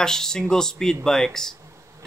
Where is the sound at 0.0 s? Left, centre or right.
Centre.